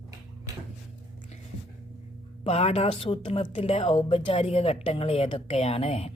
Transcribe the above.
പാഠാസൂത്രണത്തിലെ ഔപചാരിക ഘട്ടങ്ങൾ ഏതൊക്കെയാണ്?